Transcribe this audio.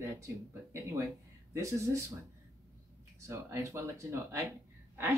That too. But anyway, this is this one. So I just want to let you know, I